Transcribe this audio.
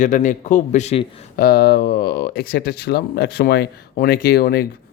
যেটা নিয়ে খুব বেশি এক্সাইটেড ছিলাম। একসময় অনেকে অনেক।